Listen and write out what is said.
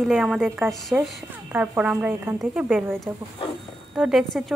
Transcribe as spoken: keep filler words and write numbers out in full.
দিলে আমাদের কাজ শেষ, তারপর আমরা এখান থেকে বের হয়ে যাব। তো ডেস্কে।